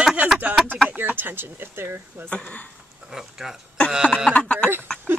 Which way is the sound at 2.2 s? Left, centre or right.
Left.